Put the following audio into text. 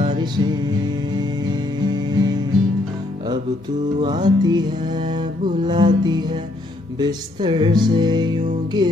बारिशें। अब तू आती है बुलाती है बिस्तर से यूं।